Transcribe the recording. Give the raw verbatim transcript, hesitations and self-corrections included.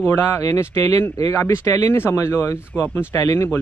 घोड़ा यानी स्टैलियन, एक अभी स्टैलियन ही समझ लो इसको, अपन स्टैलियन ही बोल।